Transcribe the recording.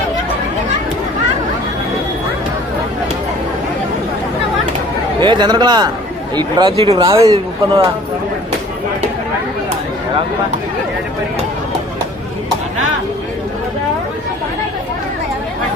ఏ చంద్రకళ, ఇటు రాజు, ఇటు రావే. కుక్కనువా.